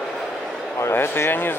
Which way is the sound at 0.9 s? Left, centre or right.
Left.